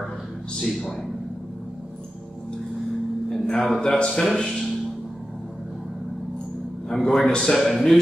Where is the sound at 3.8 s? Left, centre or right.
Centre.